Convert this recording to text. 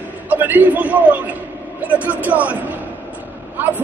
Of an evil world and a good God. I